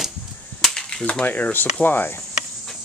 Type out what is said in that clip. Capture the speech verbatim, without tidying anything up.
is my air supply.